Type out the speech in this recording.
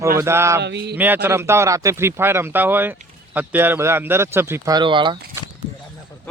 હવે બધા મેચ રમતા હોય, રાતે ફ્રી ફાયર રમતા હોય. અત્યારે બધા અંદર જ છે ફ્રી ફાયર વાળા.